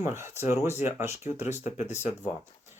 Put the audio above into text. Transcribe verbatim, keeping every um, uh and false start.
Це Розія H Q триста п'ятдесят два.